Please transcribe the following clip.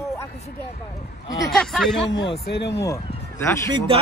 I can forget about it. Alright, say no more, say no more. Dash, Big Dash.